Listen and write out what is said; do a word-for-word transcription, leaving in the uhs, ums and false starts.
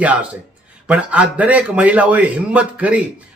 ગયા હશે, પણ આ દરેક મહિલાઓએ હિંમત કરી.